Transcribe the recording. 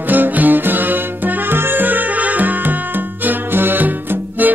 (no speech)